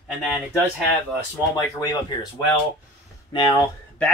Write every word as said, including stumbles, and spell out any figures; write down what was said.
And then it does have a small microwave up here as well. Now, back